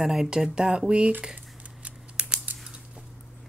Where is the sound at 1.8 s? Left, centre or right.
Centre.